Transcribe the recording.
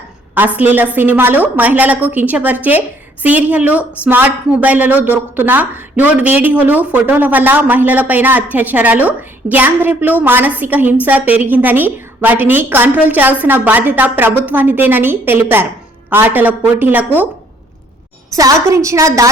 అశ్లీల సినిమాలు, మహిళలకు కించపరిచే సీరియళ్లు, స్మార్ట్ మొబైళ్లలో దొరుకుతున్న న్యూడ్ వీడియోలు, ఫోటోల వల్ల మహిళలపైన అత్యాచారాలు, గ్యాంగ్ రేప్లు, మానసిక హింస పెరిగిందని, వాటిని కంట్రోల్ చేయాల్సిన బాధ్యత ప్రభుత్వానిదేనని తెలిపారు. ఆటల పోటీలకు సహకరించిన.